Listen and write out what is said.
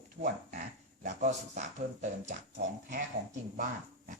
ถ้วนนะแล้วก็ศึกษาเพิ่มเติมจากของแท้ของจริงบ้างนะ